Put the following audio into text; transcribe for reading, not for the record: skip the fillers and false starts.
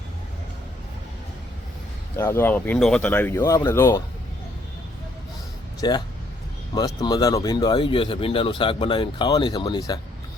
આ જો આમાં ભીંડો હતો ને આવી ગયો આપણે. જો છે, મસ્ત મજાનો ભીંડો આવી ગયો છે. ભીંડાનું શાક બનાવીને ખાવાની છે મનીષા.